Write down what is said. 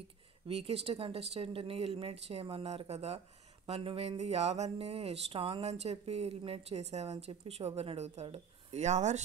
Weakest కంటెస్టెంట్ని eliminate చేయమన్నారు కదా, మరి నువ్వేంది యావర్ని స్ట్రాంగ్ అని చెప్పి ఎలిమినేట్ చేసావని చెప్పి శోభన్ అడుగుతాడు. యావర్.